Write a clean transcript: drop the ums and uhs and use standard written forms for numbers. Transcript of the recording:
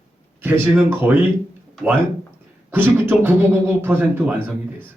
계시는 거의 99.9999% 완성이 됐어요.